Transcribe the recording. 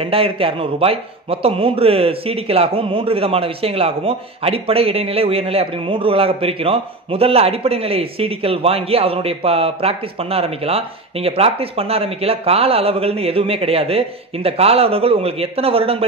2600 ரூபாய். மொத்தம் 3 சீடிக்களாகவும் 3 விதமான விஷயங்களாகவும் அடிப்படை, இடைநிலை, உயர்நிலை அப்படின்னு மூன்றுகளாக பிரிக்கிறோம். முதல்ல அடிப்படை நிலை சீடிக்கள் வாங்கி அதனுடைய ப்ராக்டிஸ் பண்ண ஆரம்பிக்கலாம். நீங்கள் ப்ராக்டிஸ் பண்ண ஆரம்பிக்கல கால அளவுகள்னு எதுவுமே கிடையாது. இந்த கால அளவுகள் உங்களுக்கு எத்தனை வருடங்கள்